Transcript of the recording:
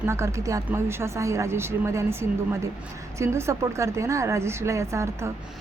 कर. किती आत्मविश्वास आहे राजश्रीमध्ये आणि सिंधूमध्ये. सिंधू सपोर्ट करते ना राजश्रीला, याचा अर्थ.